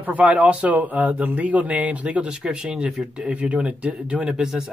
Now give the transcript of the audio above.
Provide also the legal names, legal descriptions if you're doing a business.